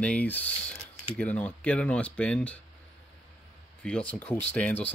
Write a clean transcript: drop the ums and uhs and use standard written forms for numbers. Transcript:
Knees, so you get a nice bend. If you got some cool stands or